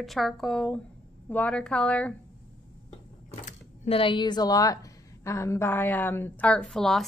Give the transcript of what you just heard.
Charcoal watercolor that I use a lot by Art Philosophy.